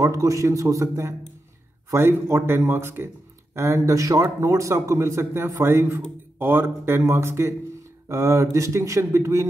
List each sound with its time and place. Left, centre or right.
0.0 s a man's voice: right